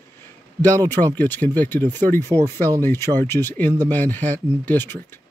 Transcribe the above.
Donald Trump gets convicted of 34 felony charges in the Manhattan district.